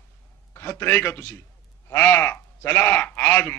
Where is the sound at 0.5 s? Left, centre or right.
Left.